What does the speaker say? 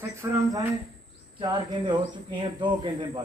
6 run हैं, 4 गेंदें हो चुकी हैं, 2 गेंदें बाकी।